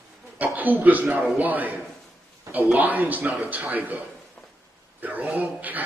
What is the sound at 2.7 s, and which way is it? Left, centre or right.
Speech, right.